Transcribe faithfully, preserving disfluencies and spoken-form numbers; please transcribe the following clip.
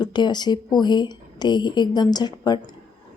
असे पोहे, तेही एकदम झटपट.